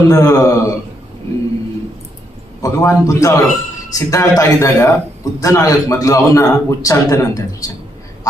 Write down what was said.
ಒಂದು ಭಗವಾನ್ ಬುದ್ಧ ಅವರು ಸಿದ್ಧಾರ್ಥ ಆಗಿದ್ದಾಗ ಬುದ್ಧನಾಗಕ್ ಮೊದಲು ಅವನ್ನ ಹುಚ್ಚ ಅಂತಾನೆ ಅಂತ ಹುಚ್ಚ.